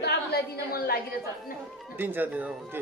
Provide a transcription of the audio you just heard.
बाबुलाई दिन मन लागिरहेछ। दिन्छ दिन्छ।